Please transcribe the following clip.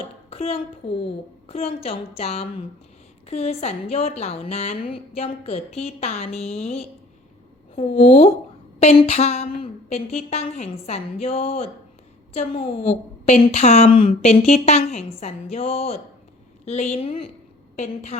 ชน์เครื่องผูก เครื่องจองจำ คือสัญโญชน์เหล่านั้นย่อมเกิดที่ตานี้ หู เป็นธรรม เป็นที่ตั้งแห่งสัญโญชน์ จมูก เป็นธรรม เป็นที่ตั้งแห่งสัญโญชน์ ลิ้น เป็นธรรม